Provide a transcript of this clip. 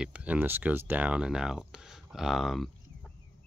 And this goes down and out.